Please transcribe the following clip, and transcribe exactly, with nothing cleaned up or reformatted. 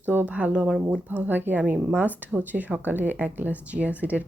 ভালো, আমার মুড ভালো থাকে, আমি মাস্ট হচ্ছে সকালে এক গ্লাস চিয়া সিডের।